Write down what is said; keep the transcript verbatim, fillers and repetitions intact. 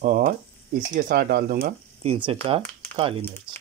और इसी के साथ डाल दूंगा तीन से चार काली मिर्च।